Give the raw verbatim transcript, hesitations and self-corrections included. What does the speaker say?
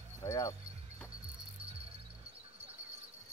חייב.